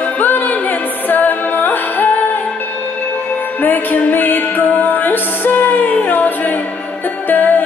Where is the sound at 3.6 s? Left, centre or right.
Left.